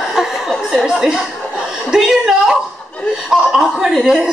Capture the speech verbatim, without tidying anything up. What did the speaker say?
Like, seriously. Do you know how awkward it is?